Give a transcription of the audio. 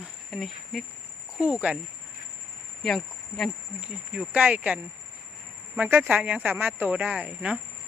อันนี้นี่คู่กัน ยังอยู่ใกล้กัน มันก็ยังสามารถโตได้เนาะ